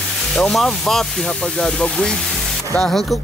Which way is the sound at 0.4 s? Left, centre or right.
Centre.